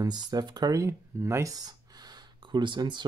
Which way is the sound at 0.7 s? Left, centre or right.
Right.